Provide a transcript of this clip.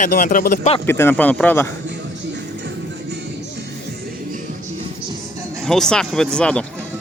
Я думаю, треба буде в парк піти, напевно, правда? Гусак вид ззаду.